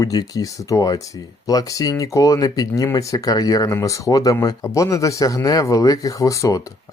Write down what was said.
Будь-якій ситуації. Плаксій ніколи не підніметься кар'єрними сходами або не досягне великих висот.